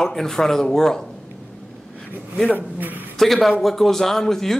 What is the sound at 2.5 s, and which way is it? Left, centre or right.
Speech, right.